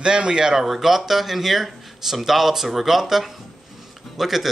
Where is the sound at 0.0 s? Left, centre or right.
Right.